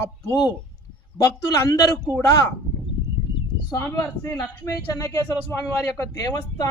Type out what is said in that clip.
అప్పు భక్తులందరూ కూడా స్వామివారి శ్రీ లక్ష్మీ చెన్నకేశవ స్వామి వారి యొక్క దేవస్థానం.